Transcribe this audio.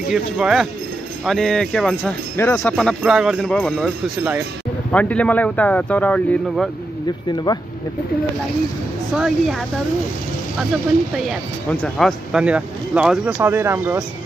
Gift भयो अनि के भन्छ, मेरो सपना पुरा गरिदिनु भयो भन्नुभयो, खुसी लाग्यो। आन्टीले मलाई उता चौराबाट लिनुभयो, लिफ्ट दिनुभयो। तिम्रो लागि सहयोगी हातहरू अझ पनि तयार छ। हुन्छ, हस्, धन्यवाद। ल, हजुरको सधैँ राम्रो होस्।